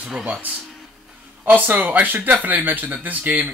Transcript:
Robots. Also, I should definitely mention that this game